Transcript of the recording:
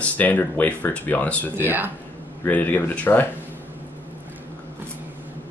Standard wafer, to be honest with you. Yeah. You ready to give it a try?